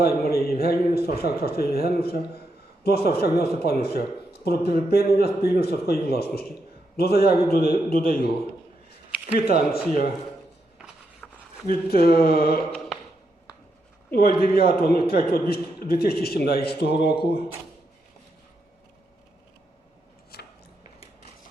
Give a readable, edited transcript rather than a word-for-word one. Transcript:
Марії Євгенівни, Старшак Тараса Євгеновича до Старшака Івана Степановича про припинення спільної часткової власності. До заяви додаю квитанція від 09.03.2017 року.